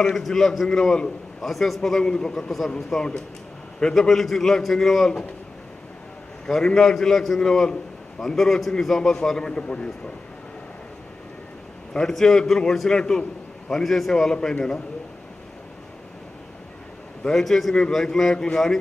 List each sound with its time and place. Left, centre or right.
0.0 s a man's voice: centre
1.4 s a man's voice: centre
6.4 s a man's voice: centre
11.9 s a man's voice: centre
17.3 s a man's voice: centre